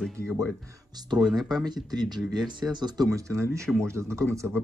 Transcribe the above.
Гигабайт встроенной памяти, 3G версия. Со стоимостью наличия можете ознакомиться в